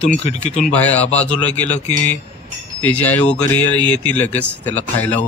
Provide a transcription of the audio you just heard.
इथून खिडकीतून बाहेर बाजूला गेलं की त्याची आई वगैरे येते लगेच त्याला खायला.